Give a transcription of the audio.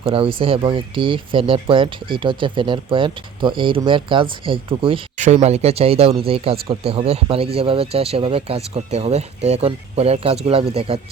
করা হয়েছে এবং একটি ফ্যানের পয়েন্ট, এটা হচ্ছে ফ্যানের পয়েন্ট। তো এই রুমের কাজ এইটুকুই। সেই মালিকের চাহিদা অনুযায়ী কাজ করতে হবে, মালিক যেভাবে চায় সেভাবে কাজ করতে হবে। তো এখন পরের কাজগুলো আমি দেখাচ্ছি।